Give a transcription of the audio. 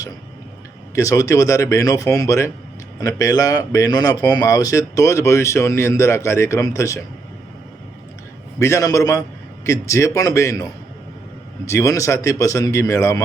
કે સૌથી વધારે બહેનો ફોર્મ ભરે અને પહેલાં બહેનોના ફોર્મ આવશે તો જ ભવિષ્યની અંદર આ કાર્યક્રમ થશે. બીજા નંબરમાં કે જે પણ બહેનો જીવનસાથી પસંદગી મેળામાં.